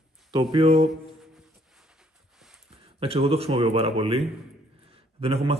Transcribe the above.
Το οποίο, εντάξει, εγώ το χρησιμοποιώ πάρα πολύ. Δεν έχω μάθει.